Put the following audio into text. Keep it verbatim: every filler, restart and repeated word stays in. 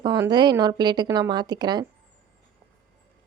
இப்போ வந்து இன்னொரு பிளேட்டுக்கு நான் மாற்றிக்கிறேன்.